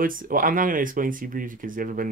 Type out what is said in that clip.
Well, I'm not gonna explain Seabreeze because everybody